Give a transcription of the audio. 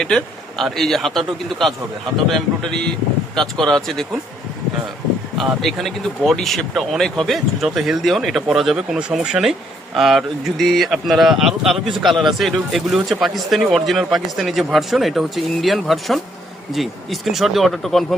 নেটের। আর এই যে হাতাটাও কিন্তু কাজ হবে, হাতাটা এমব্রয়ডারি কাজ করা আছে দেখুন। হ্যাঁ, আর এখানে কিন্তু বডি শেপটা অনেক হবে, যত হেলদি হন এটা পরা যাবে, কোনো সমস্যা নেই। আর যদি আপনারা আরও কিছু কালার আছে, এগুলি হচ্ছে পাকিস্তানি, অরিজিনাল পাকিস্তানি যে ভার্সন, এটা হচ্ছে ইন্ডিয়ান ভার্সন। জি, স্ক্রিনশট দিয়ে অর্ডারটা কনফার্ম।